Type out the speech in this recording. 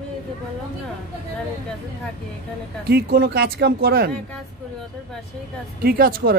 বললাম না, নানির কাছে থাকি, এখানে কাজ। কি কোনো কাজ কাম করেন? হ্যাঁ, কাজ করি, ওদের বাসায় কাজ। কি কাজ করেন?